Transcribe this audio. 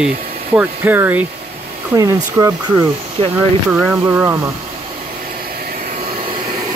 Port Perry clean and scrub crew getting ready for Ramblerama.